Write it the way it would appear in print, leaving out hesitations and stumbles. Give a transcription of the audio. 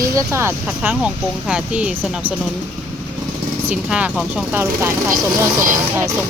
นี่จ้าจากทางฮ่องกงค่ะ ที่สนับสนุน สินค้าของช่องเต้าลูกตาลนะคะส่งเงินส่ง